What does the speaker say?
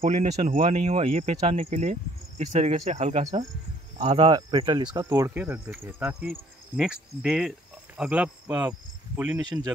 Pollination हुआ नहीं हुआ ये पहचानने के लिए इस तरीके से हल्का सा आधा पेटल इसका तोड़ के रख देते हैं, ताकि नेक्स्ट डे अगला पोलिनेशन जब।